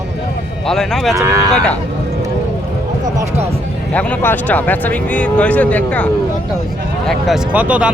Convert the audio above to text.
ভালোই না? বেচা বিক্রি কয়টা? এখনো পাঁচটা। বেচা বিক্রি হয়েছে একটা? একটা হয়েছে। কত দাম?